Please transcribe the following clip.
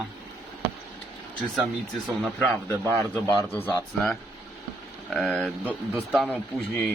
Czy samicy są naprawdę bardzo, bardzo zacne. Dostaną później.